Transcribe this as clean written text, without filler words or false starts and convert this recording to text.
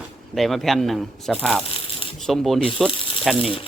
ได้มาแผ่นหนึ่งสภาพสมบูรณ์ที่สุดแผ่นนี้